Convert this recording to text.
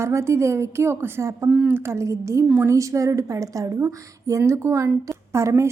పార్వతీదేవికి ఒక శాపం కలిగిద్ది, మునీశ్వరుడు పెడతాడు. ఎందుకు అంటే.